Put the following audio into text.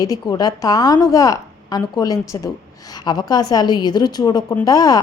ఏది కూడా తానుగా అనుకూలించదు. అవకాశాలు ఎదురు చూడకుండా.